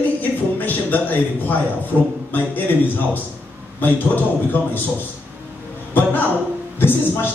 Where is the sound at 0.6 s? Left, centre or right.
Left.